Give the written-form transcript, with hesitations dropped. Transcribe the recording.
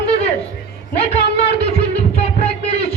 Ne kanlar döküldü bu toprakları için.